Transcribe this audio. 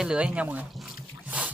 Lưỡi nha mọi người.